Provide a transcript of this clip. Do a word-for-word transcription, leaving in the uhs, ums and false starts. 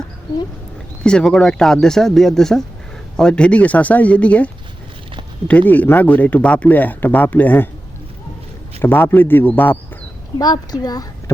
পিসের পকেটে একটা হাত দেশা, দুই হাত দেশা, আবার একটু এদিকে চাষা, এই যেদিকে একটু এদিকে না ঘুরে একটু বাপ লইয়া, একটা বাপ লইয়া, হ্যাঁ একটা বাপ লই দিব, বাপ। বাপ কিবা। একটা।